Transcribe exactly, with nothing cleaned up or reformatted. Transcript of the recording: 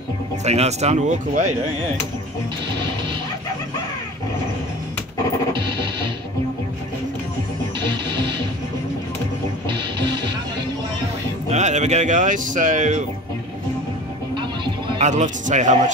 I think that's time to walk away, don't you? All right, there we go, guys. So I'd love to tell you how much